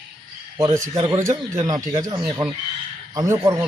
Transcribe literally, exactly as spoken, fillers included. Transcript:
পরে স্বীকার করেছে যে না, ঠিক আছে, আমি এখন আমিও কর্ম।